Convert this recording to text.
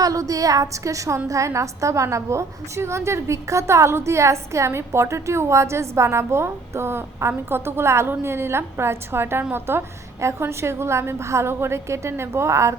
আলু দিয়ে আজকে সন্ধ্যায় নাস্তা বানাবো। মুন্সিগঞ্জের বিখ্যাত আলু দিয়ে আজকে আমি পটেটো ওয়াজেস বানাবো। তো আমি কতগুলো আলু নিয়ে নিলাম, প্রায় 6টার মতো। এখন সেগুলো আমি ভালো করে কেটে নেব আর